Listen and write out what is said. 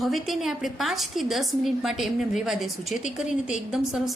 હવે તેને આપણે 5થી 10 મિનિટ માટે એમને રહેવા દેશું, જેથી કરીને તે એકદમ સરસ.